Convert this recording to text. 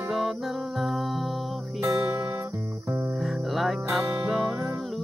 Gonna love you like I'm gonna.